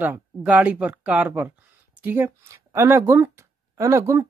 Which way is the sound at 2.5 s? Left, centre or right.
Right.